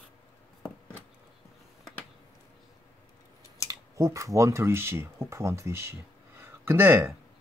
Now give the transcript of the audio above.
Hope want wish, hope want wish. 근데.